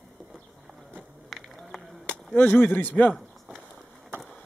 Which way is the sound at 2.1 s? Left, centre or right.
Left.